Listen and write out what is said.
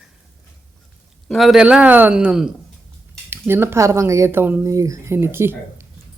ಆದ್ರೆಲ್ಲ ನೆನಪು ಹಾರ್ದಂಗೆ ಆಗೈತೆ ಅವ್ನ ಈಗ ಹೆಣ್ಕಿ.